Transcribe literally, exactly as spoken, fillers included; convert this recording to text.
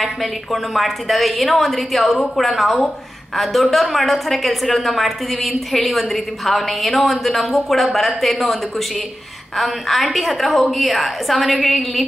Mat ಮೇಲೆ ಇಟ್ಕೊಂಡು ಮಾಡ್ತಿದ್ದಾಗ ಏನೋ ಒಂದು ರೀತಿ ಅವರು ಕೂಡ ನಾವು ದೊಡ್ಡವ್ರು ಮಾಡೋ ಥರ ಕೆಲಸಗಳನ್ನ ಮಾಡ್ತಿದೀವಿ ಅಂತ ಹೇಳಿ ಒಂದು ರೀತಿ ಭಾವನೆ, ಏನೋ ಒಂದು ನಮಗೂ ಕೂಡ ಬರುತ್ತೆ ಅನ್ನೋ ಒಂದು ಖುಷಿ. ಆಂಟಿ ಹತ್ರ ಹೋಗಿ ಸಾಮಾನ್ಯವಾಗಿ ಇಲ್ಲಿ.